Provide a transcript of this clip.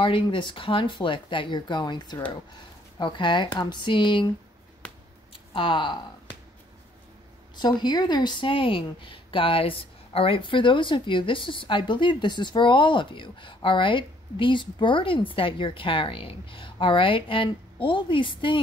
Regarding this conflict that you're going through, okay? I'm seeing, so here they're saying, guys, all right, for those of you, this is, I believe this is for all of you, all right? These burdens that you're carrying, all right? And all these things.